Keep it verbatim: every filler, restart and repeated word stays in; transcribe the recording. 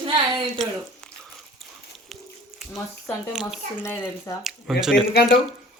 ఆయన తింటాడు. మస్తు అంటే మస్తు ఉన్నాయి తెలుసా? మంచిగా. ఎందుకంటావు?